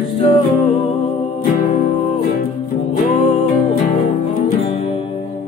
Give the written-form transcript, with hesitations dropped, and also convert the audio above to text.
So, oh.